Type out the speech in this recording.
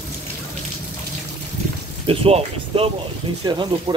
Pessoal, estamos encerrando por